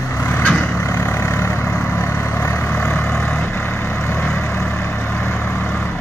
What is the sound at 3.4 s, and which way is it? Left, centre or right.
Vehicle, left.